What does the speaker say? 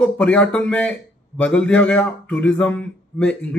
को पर्यटन में बदल दिया गया, टूरिज्म में।